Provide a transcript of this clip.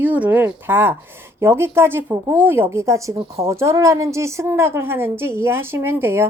이유를 다 여기까지 보고 여기가 지금 거절을 하는지 승낙을 하는지 이해하시면 돼요.